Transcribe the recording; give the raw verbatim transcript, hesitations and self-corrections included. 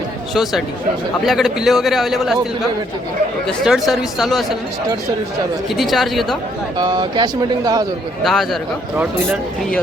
शोसाठी. आपल्याकडे पिल्ले वगैरे अवेलेबल असतील का? Okay, stud service चालू असेल ना? स्टड सर्व्हिस चालू आहे. किती चार्ज घेता? कॅश मीटिंग दहा हजार रुपये. दहा हजार का? Rottweiler three.